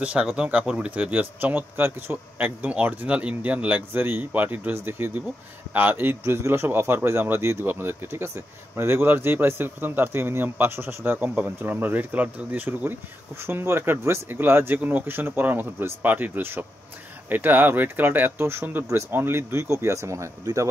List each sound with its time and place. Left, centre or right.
0.0 s speech: centre; by 20.6 s right